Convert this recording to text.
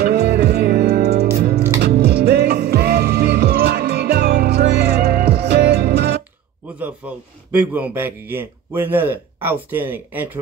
What's up, folks? Big Bone back again with another outstanding and